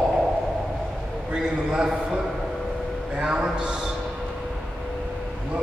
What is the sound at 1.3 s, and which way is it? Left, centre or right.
Speech, centre.